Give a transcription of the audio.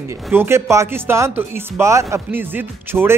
क्योंकि पाकिस्तान तो इस बार अपनी जिद छोड़े।